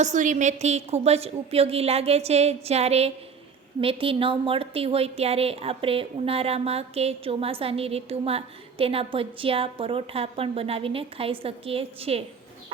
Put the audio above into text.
કસૂરી મેથી ખૂબ જ ઉપયોગી લાગે છે. જ્યારે મેથી ન મળતી હોય ત્યારે આપણે ઉનાળામાં કે ચોમાસાની ઋતુમાં તેના ભજીયા, પરોઠા પણ બનાવીને ખાઈ શકીએ છીએ.